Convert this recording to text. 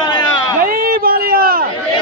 Jai Balayya.